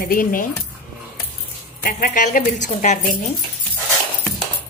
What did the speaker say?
దీన్ని రకరకాలుగా పిలుచుకుంటారు దీన్ని.